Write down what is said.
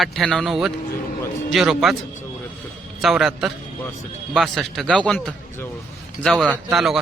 9890 05 74 62. गाव कोणतं? जवळा, तालुका.